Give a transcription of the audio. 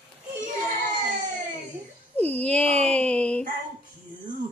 Yay! Yay! Thank you.